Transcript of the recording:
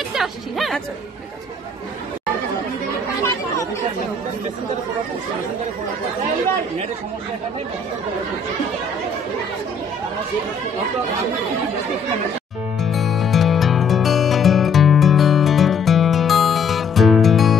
দেখতে আসছি। হ্যাঁ আচ্ছা।